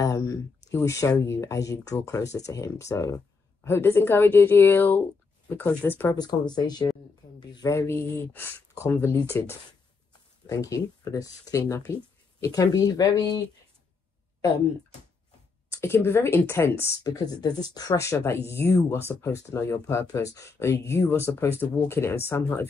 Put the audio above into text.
He will show you as you draw closer to him. So I hope this encourages you, because this purpose conversation can be very convoluted. Thank you for this clean nappy. It can be very intense, because there's this pressure that you are supposed to know your purpose and you are supposed to walk in it. And somehow if